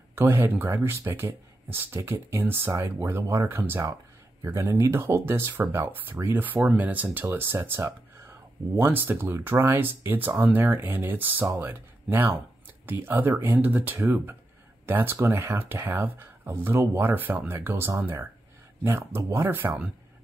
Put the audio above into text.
Go ahead and grab your spigot and stick it inside where the water comes out. You're going to need to hold this for about 3 to 4 minutes until it sets up. Once the glue dries, it's on there and it's solid. Now, the other end of the tube, that's going to have to have a little water fountain that goes on there. Now, the water fountain,